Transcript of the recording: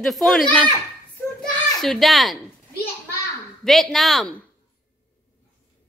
The phone is not. Sudan. Sudan. Vietnam. Vietnam.